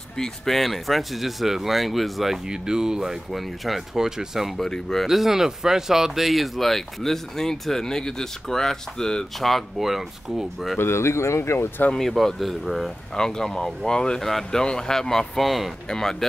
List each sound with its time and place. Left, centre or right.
0.2 s speech: centre
4.6 s speech: centre
5.0 s speech: centre
10.8 s speech: left
12.1 s speech: centre
13.1 s speech: centre